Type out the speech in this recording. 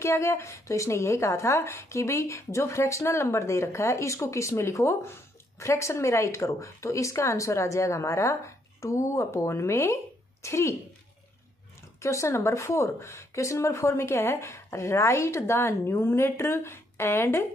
किया गया। तो इसने यही कहा था कि भाई जो फ्रैक्शनल नंबर दे रखा है इसको किस में लिखो, फ्रैक्शन में राइट करो। तो इसका आंसर आ जाएगा हमारा 2/3। Question number 4, question number 4 में क्या है, write the numerator and